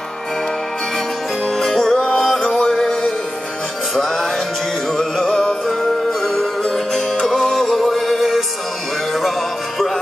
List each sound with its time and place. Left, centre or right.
0.9 s music: centre
5.8 s music: centre